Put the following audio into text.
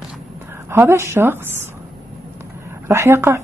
هذا الشخص راح يقع.